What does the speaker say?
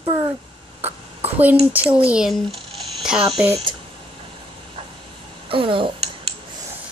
Super quintillion tap it. Oh no.